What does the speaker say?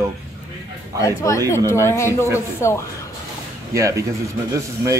I believe in the 1950s. So Yeah, because this is made.